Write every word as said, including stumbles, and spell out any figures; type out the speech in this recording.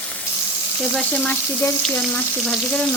এপাশে মাছটি দিয়ে দিচ্ছি, মাছটি ভাজি করে।